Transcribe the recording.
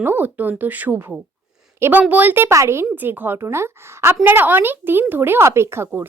অত্যন্ত শুভ এবং বলতে পারেন যে ঘটনা আপনারা অনেক দিন ধরে অপেক্ষা করছেন।